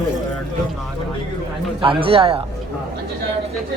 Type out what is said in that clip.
5 ചായ.